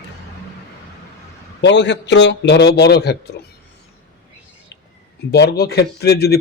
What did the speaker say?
বর্গক্ষেত্র, ধরো বর্গক্ষেত্র, বর্গক্ষেত্রের যদি